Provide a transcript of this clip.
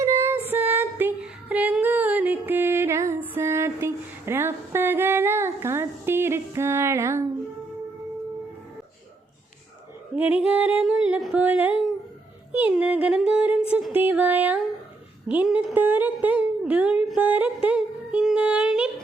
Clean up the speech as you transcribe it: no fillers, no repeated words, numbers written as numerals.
ராசாத்தி ரங்கூனுக்கு ராசாத்தி ராப்பகலா காத்திருக்காளாம். கடிகாரமுள்ள போல என்ன கணந்தோறும் சுத்தி வாயா, என்ன தோரத்து தூள் பரத்து இந்த அள்ளி.